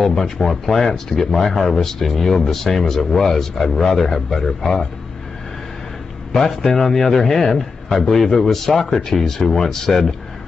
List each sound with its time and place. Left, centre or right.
0.0 s speech: centre
6.3 s speech: centre